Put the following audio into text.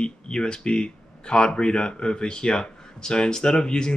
USB card reader over here. So instead of using